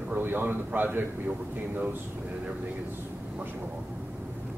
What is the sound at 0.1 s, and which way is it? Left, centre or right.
A man's voice, right.